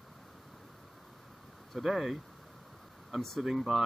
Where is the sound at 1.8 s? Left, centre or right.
Centre.